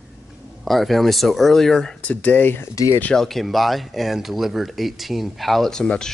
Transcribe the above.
All right, family, so earlier today, DHL came by and delivered 18 pallets. I'm about to